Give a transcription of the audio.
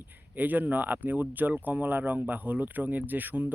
এই জন্য আপনি উজ্জ্বল কমলা রং বা হলুদ রঙের যে সুন্দর।